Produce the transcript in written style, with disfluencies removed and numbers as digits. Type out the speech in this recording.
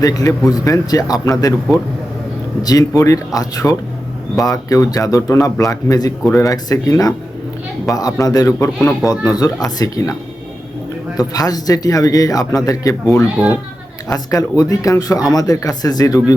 দেখলে বুঝবেন যে আপনাদের উপর জিনপরির আছর বা কেউ জাদুটোনা ব্ল্যাক ম্যাজিক করে রাখছে কিনা বা আপনাদের উপর কোনো বদনজর আছে কিনা। তো ফার্স্ট যেটি আমি আপনাদেরকে বলবো, আজকাল অধিকাংশ আমাদের কাছে যে রোগী।